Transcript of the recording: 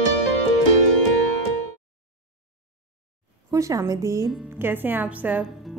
खुश आमदीद, कैसे हैं आप सब?